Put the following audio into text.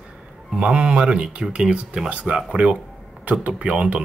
まん丸に球形に映ってますが、これをちょっとピョーンと。